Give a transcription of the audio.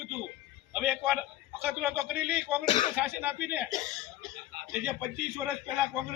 હતું. હવે એકવાર અખતરો તો કરી લઈ કોંગ્રેસને શાસન આપીને, કે જે 25 વર્ષ પહેલા કોંગ્રેસ.